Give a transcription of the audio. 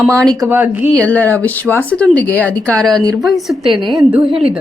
ಪ್ರಾಮಾಣಿಕವಾಗಿ ಎಲ್ಲರ ವಿಶ್ವಾಸದೊಂದಿಗೆ ಅಧಿಕಾರ ನಿರ್ವಹಿಸುತ್ತೇನೆ ಎಂದು ಹೇಳಿದರು.